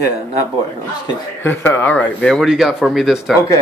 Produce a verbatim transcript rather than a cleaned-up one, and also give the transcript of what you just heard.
Yeah, not boy. I'm just kidding. All right, man. What do you got for me this time? Okay.